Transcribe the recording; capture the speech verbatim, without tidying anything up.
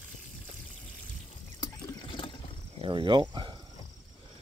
There we go.